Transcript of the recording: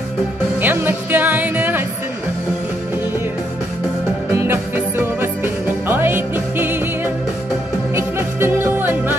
Er möchte eine heiße Nacht mit mir, doch für sowas bin ich heute nicht hier. Ich möchte nur einmal.